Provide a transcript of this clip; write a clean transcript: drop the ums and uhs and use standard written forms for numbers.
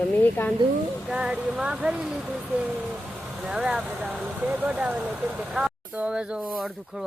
અમે કાંદું ગાડીમાં ભરી લીધું છે અને હવે આપણે જવાનું છે ગોડાઉને, કેમ કે ખાવા તો હવે જો અડધું ખોળવા.